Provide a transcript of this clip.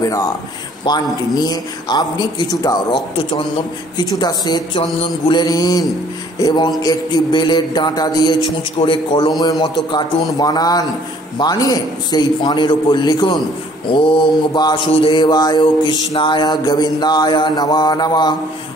না। পানটি নিয়ে আপনি কিছুটা রক্তচন্দন, কিছুটা শ্বেতচন্দন গুলে নিন এবং একটি বেলের ডাঁটা দিয়ে ছুঁচ করে কলমের মতো কার্টুন বানান। বানিয়ে সেই পানের ওপর লিখুন, ওং বাসুদেবায় কৃষ্ণায় গোবিন্দায় নমঃ নমঃ।